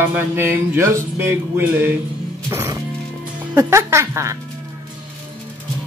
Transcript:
My name just Big Willie.